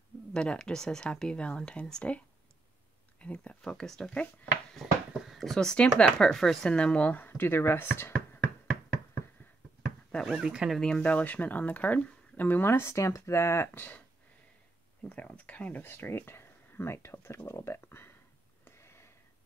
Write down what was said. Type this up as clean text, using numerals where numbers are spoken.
But it just says Happy Valentine's Day. I think that focused okay. So we'll stamp that part first and then we'll do the rest. That will be kind of the embellishment on the card. And we want to stamp that. I think that one's kind of straight. I might tilt it a little bit.